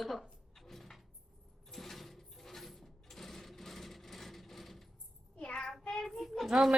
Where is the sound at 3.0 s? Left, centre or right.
Centre.